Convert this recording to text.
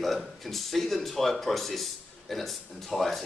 Can see the entire process in its entirety.